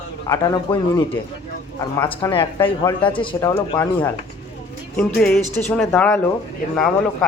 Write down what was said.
98 মিনিটে। আর মাঝখানে একটাই হল্ট আছে, সেটা হলো বানিহাল। কিন্তু এই স্টেশনে দাঁড়ালো, এর নাম হলো।